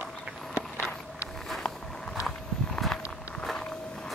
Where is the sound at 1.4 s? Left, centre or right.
Centre.